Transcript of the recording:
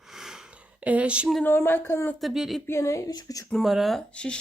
Şimdi normal kalınlıkta bir ip yerine 3,5 numara şiş.